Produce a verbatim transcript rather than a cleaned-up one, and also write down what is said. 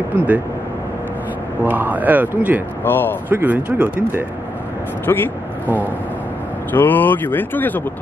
예쁜데? 와, 야, 뚱진. 어. 저기 왼쪽이 어딘데? 저기? 어. 저기 왼쪽에서부터.